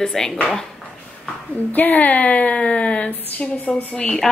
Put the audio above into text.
This angle. Yes, she was so sweet.